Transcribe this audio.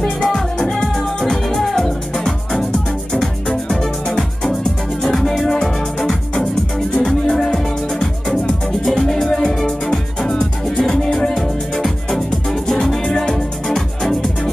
Me down and down me up. You do me right, you do me right, you do me right, you do me right, you do me right.